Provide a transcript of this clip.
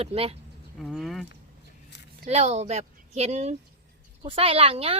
ดๆแหม แล้วแบบเห็นผู้ชายร่างยา